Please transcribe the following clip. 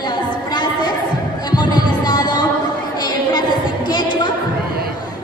Las frases, hemos realizado frases en quechua.